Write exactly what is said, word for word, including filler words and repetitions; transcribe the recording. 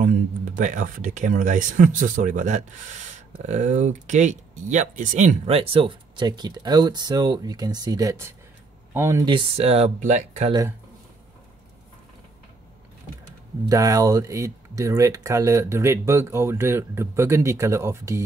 From the back of the camera, guys. I'm so sorry about that. Okay, yep, it's in. Right, so check it out. So you can see that on this uh, black color dial, it the red color, the red burg or the, the burgundy color of the